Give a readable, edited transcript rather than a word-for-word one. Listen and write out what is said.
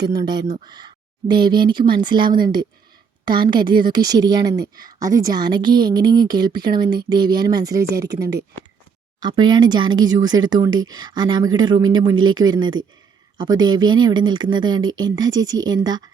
നിൽക്കുന്നുണ്ടായിരുന്നു. ദേവയാനിക്ക് മനസ്സിലാവുന്നുണ്ട് താൻ കരുതിയതൊക്കെ ശരിയാണെന്ന്. അത് ജാനകിയെ എങ്ങനെയെങ്കിലും കേൾപ്പിക്കണമെന്ന് ദേവയാനി മനസ്സിൽ വിചാരിക്കുന്നുണ്ട്. അപ്പോഴാണ് ജാനകി ജ്യൂസ് എടുത്തുകൊണ്ട് അനാമികയുടെ റൂമിന്റെ മുന്നിലേക്ക് വരുന്നത്. അപ്പോൾ ദേവയാനി അവിടെ നിൽക്കുന്നത് കണ്ട്, എന്താ ചേച്ചി എന്താ?